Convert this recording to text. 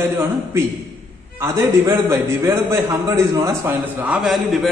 Value ആണ് P. അതേ divided by 100 is known as final. ആ വാല്യൂ.